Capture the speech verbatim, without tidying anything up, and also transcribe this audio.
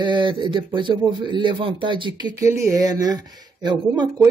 É, depois eu vou levantar de que que ele é, né? É alguma coisa.